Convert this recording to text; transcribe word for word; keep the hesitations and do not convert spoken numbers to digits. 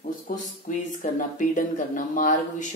उसको स्क्वीज करना, पीड़न करना, मार्ग।